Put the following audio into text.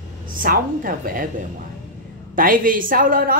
Sống theo vẻ bề ngoài. Tại vì Sau-lơ nói.